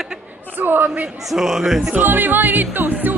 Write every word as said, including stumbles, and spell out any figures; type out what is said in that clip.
Suomi! Suomi! Suomi mainittu!